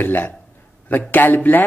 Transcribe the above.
Və qəlblər.